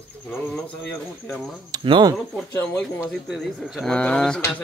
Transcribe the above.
No, no sabía cómo te llamabas. No. Solo por chamoy, como así te dicen, chamoy, pero a mí se me hace.